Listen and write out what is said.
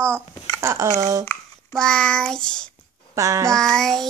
Uh-oh. Bye. Bye. Bye.